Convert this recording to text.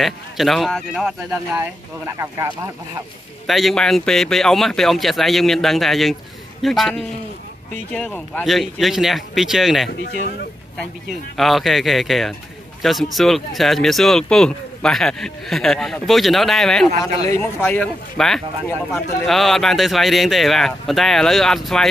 ចំណុះ បាទចំណុះអត់ទៅដឹងដែរព្រោះគណៈកម្មការបានប្រាប់ តែយើងបានពេលអ៊ំជាក់ស្ដែងយើងមានដឹងថាយើង បានពីរជើងបងបាន យើងឈ្នះពីរជើងណែ ពីរជើងចាញ់ពីរជើង OK ចុះសួរជំរាបសួរលោកពូបាទពូចំណុះដែរមែន បានទៅលេងមកស្វាយរៀង បាទ ខ្ញុំបានទៅលេង អូអត់បានទៅស្វាយរៀងទេបាទប៉ុន្តែឥឡូវអត់ស្វាយ។